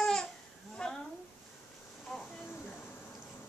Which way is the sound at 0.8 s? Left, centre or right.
Centre.